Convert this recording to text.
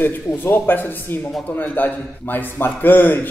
Você, tipo, usou a peça de cima, uma tonalidade mais marcante,